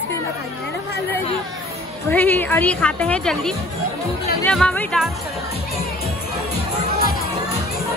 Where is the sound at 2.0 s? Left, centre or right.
Centre.